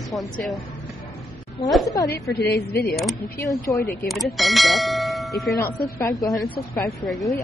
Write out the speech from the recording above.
This one too. Well, that's about it for today's video. If you enjoyed it, give it a thumbs up. If you're not subscribed, go ahead and subscribe to regularly.